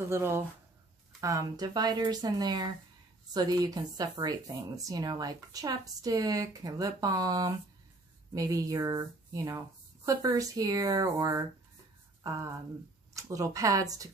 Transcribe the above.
The little dividers in there so that you can separate things, you know, like chapstick, lip balm, maybe your, you know, clippers here, or little pads to